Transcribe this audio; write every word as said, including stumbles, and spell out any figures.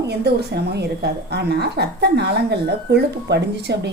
எந்த ஒரு சிரமமும் இருக்காது. ஆனால் ரத்த நாளங்களில் கொழுப்பு படிஞ்சிச்சு அப்படி.